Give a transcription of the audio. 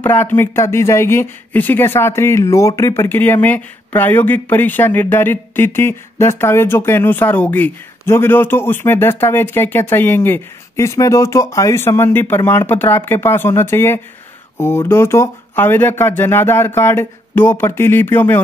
प्राथमिकता दी जाएगी। इसी के साथ ही लॉटरी प्रक्रिया में प्रायोगिक परीक्षा निर्धारित तिथि दस्तावेजों के अनुसार होगी। जो कि दोस्तों उसमें दस्तावेज क्या क्या चाहिएंगे, इसमें दोस्तों आयु संबंधी प्रमाण पत्र आपके पास होना चाहिए और दोस्तों आवेदक का जनाधार कार्ड 2 प्रतिलिपियों में।